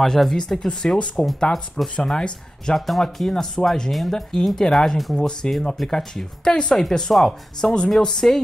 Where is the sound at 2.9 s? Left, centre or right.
Centre.